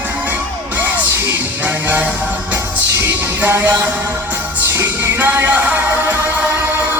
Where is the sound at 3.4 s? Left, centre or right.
Right.